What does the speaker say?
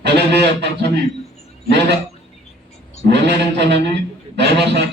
తెలియజేయపరచని లేదా వెల్లడించాలని దైవసాక్షి.